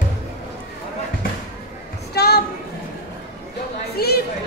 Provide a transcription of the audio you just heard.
Stop. Sleep.